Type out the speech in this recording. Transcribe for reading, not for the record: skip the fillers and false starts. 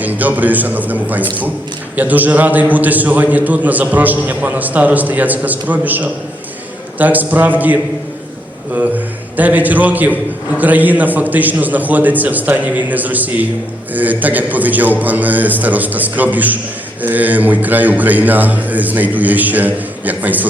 Dzień dobry szanownemu Państwu. Я дуже радий бути сьогодні тут на запрошення пана старости Яцека Скробіша. Так, справді, 9 років Україна фактично знаходиться в стані війни з Росією. Tak jak powiedział pan starosta Skrobisz, mój kraj, Ukraina, znajduje się, jak Państwo